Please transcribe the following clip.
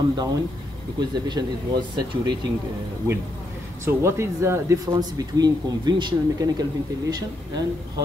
Down because the patient was saturating well. So what is the difference between conventional mechanical ventilation and